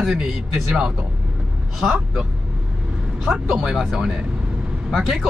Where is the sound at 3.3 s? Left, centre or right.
Centre.